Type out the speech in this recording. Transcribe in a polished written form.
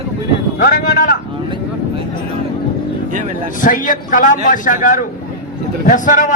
దూరంగా ఉండాలా? సయ్యద్ కలాం బాషా గారు పెసరవ.